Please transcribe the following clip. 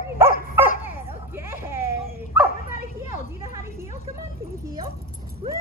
Sit. Okay. What about a heel? Do you know how to heel? Come on, can you heel? Woo!